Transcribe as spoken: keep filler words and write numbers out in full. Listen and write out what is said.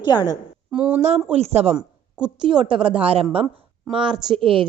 ക്കാണ്. മൂന്നാം ഉത്സവം കുത്തിയോട്ട വ്രതാരംഭം മാർച്ച് ഏഴ്.